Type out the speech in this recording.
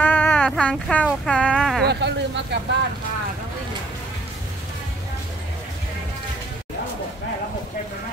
ทางเข้าค่ะ กลัวเขาลืมมากลับบ้านค่ะต้องวิ่ง